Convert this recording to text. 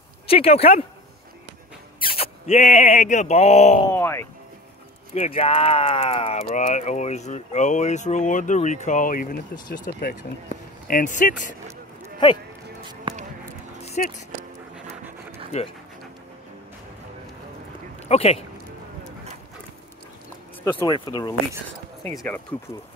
Chico, come. Yeah, good boy. Good job. Right, always, always reward the recall, even if it's just affection. And sit. Hey. Sit. Good. Okay. Supposed to wait for the release. I think he's got a poo-poo.